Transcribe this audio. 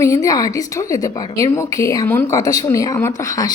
Mehndi artist হয়ে যেতে পারো। এর মুখে এমন কথা শুনে আমার তো হাসি।